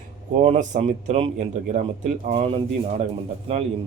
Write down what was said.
கோணசமுத்திரம் என்ற கிராமத்தில் ஆனந்தி நாடக மன்றத்தினால்.